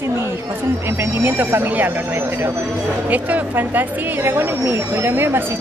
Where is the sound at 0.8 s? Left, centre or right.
Right.